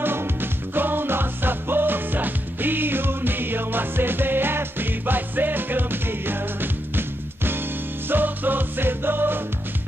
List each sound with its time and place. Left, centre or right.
0.0 s music: right